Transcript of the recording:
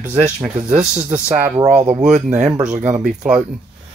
Position, because this is the side where all the wood and the embers are going to be floating.